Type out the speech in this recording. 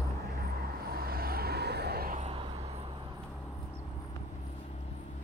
(no speech)